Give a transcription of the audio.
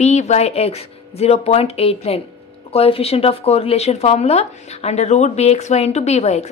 BYX 0.89. Coefficient of correlation formula under root BXY into BYX.